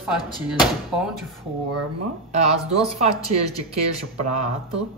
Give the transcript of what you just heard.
Fatias de pão de forma, as duas fatias de queijo prato.